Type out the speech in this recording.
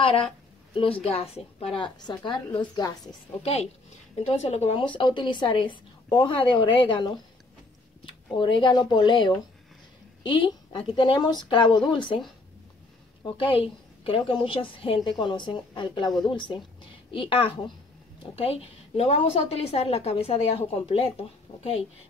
Para los gases, para sacar los gases, ¿ok? Entonces lo que vamos a utilizar es hoja de orégano, orégano poleo, y aquí tenemos clavo dulce, ¿ok? Creo que mucha gente conocen al clavo dulce, y ajo, ¿ok? No vamos a utilizar la cabeza de ajo completo, ¿ok?